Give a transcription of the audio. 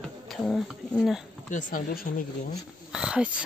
Тамом, ина. Сангдорша мегирем. Хай.